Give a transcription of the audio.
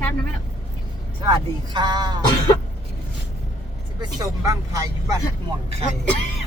นะแม่ สวัสดีค่ะ จะไปชมบั้งไฟอยู่บ้านม่วงไข่